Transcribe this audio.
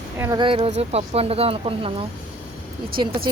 ఎలాగో ఈరోజు పప్పు వండుదాం అనుకుంటున్నాను. ఈ చింత.